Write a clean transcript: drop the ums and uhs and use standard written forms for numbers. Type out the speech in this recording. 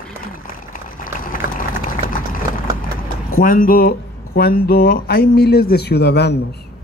Cuando hay miles de ciudadanos